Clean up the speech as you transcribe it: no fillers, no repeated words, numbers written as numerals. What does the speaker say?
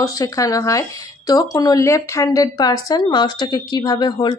শেখানো হয়। তো কোনো left handed person মাউসটাকে কিভাবে হোল্ড।